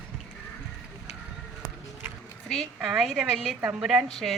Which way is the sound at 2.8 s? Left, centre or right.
Centre.